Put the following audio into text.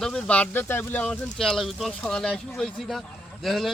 Birthday তাই বলে আমার কাছে টেয়া লাগবে, তোমার সকালে আসবি কইছি না দেখেন।